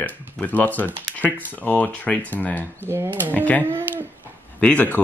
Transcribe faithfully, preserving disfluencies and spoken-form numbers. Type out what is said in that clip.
With lots of tricks or treats in there. Yeah. Okay. These are cool.